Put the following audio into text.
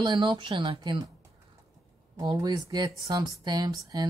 An option, I can always get some stamps and